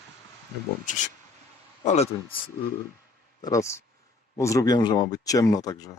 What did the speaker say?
Nie włączy się. Ale to nic. Teraz, bo zrobiłem, że ma być ciemno, także.